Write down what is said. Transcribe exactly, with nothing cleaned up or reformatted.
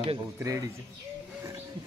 त्रेड़ी च।